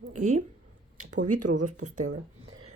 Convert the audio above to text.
І по вітру розпустили.